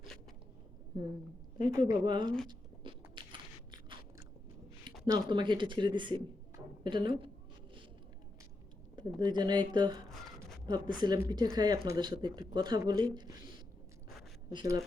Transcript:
Thank you বাবা। নাও, তোমাকে এটা ছেড়ে দিছি, এটা নাও। তো দুইজনেই তো ভাবতেছিলাম পিঠে খাই, আপনাদের সাথে একটু কথা বলি। আসলে।